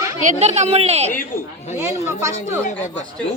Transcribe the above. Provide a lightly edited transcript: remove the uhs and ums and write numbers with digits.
ఇద్దరు తమ్ముళ్ళే. నీకు. నేను ఫస్ట్. నువ్వు.